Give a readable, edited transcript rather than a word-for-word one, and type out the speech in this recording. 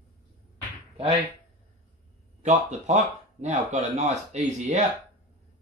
Okay, got the pot. Now I've got a nice easy out.